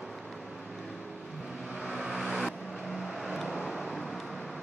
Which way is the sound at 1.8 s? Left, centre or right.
Centre.